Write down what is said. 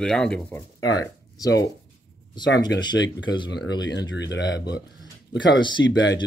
I don't give a fuck. All right, so this arm's gonna shake because of an early injury that I had, but look how the Seabadge